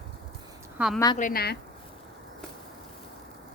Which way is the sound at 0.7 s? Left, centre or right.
Centre.